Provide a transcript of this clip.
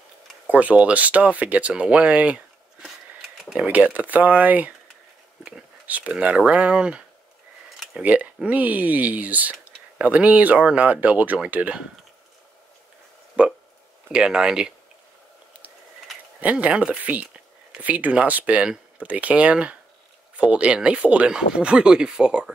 Of course, with all this stuff, it gets in the way. Then we get the thigh. We can spin that around. And we get knees. Now, the knees are not double jointed, but we get a 90. Then down to the feet. The feet do not spin, but they can fold in. They fold in really far.